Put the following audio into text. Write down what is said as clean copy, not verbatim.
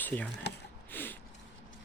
Росіяни.